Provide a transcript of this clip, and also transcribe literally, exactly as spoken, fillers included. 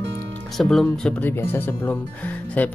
Sebelum seperti biasa, sebelum saya